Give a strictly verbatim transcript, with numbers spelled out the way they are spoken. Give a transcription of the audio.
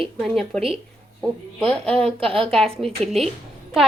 മഞ്ഞൾപ്പൊടി, ഉപ്പ്, കാശ്മീർ ചില്ലി.